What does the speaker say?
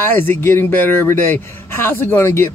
Is it getting better every day? How's it going to get